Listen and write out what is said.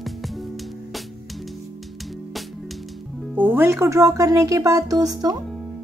Oval को draw करने के बाद दोस्तों,